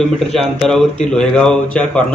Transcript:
किलोमीटरच्या अंतरावरती लोहेगावच्या कॉर्नर.